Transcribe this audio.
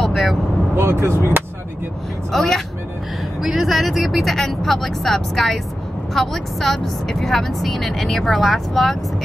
Boo. Well, because we decided to get pizza last minute. We decided to get pizza and Publix subs, guys. Publix subs, if you haven't seen in any of our last vlogs,